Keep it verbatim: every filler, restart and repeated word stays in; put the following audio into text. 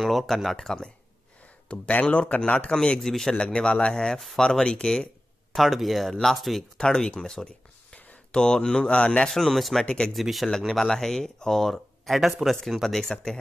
बैंगलोर कर्नाटका में। तो बैंगलोर कर्नाटका में एग्जीबिशन लगने वाला है फरवरी के third last week third week में सॉरी। तो national numismatic exhibition लगने वाला है ये, और एड्रेस पूरा स्क्रीन पर देख सकते हैं।